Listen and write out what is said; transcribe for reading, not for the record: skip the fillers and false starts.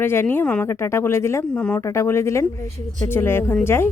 জানিয়ে মামাকে টাটা বলে দিলাম, মামাও টাটা বলে দিলেন। তো চলো এখন যাই।